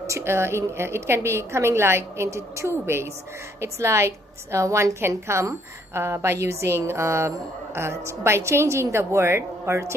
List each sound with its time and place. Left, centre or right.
0.0 s a woman's voice: right